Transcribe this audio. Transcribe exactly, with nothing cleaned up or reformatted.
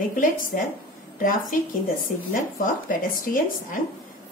Regulates the traffic in the signal for pedestrians and.